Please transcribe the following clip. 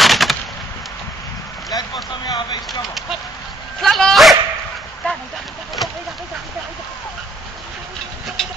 Ledwo co miała wejściowo. Slalom! Dawaj, dawaj, dawaj, dawaj, dawaj, dawaj, dawaj.